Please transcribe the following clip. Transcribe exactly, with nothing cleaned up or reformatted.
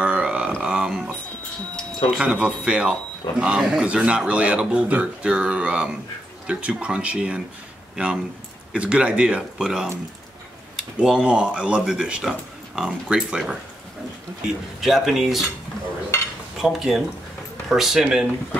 Uh, um, kind of a fail because um, they're not really edible. They're they're um, they're too crunchy, and um, it's a good idea. But um, all in all, I love the dish though. Um, great flavor. The Japanese pumpkin persimmon.